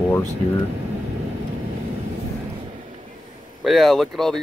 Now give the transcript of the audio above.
Horse here. But yeah, look at all these.